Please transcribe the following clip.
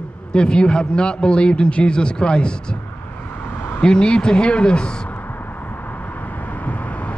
If you have not believed in Jesus Christ, you need to hear this.